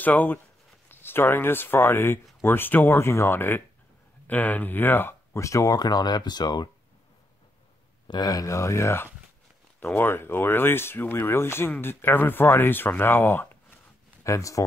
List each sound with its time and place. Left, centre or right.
0.0 s speech: left
4.3 s speech: left
5.3 s speech: left
8.2 s speech: left
9.8 s speech: left
14.2 s speech: left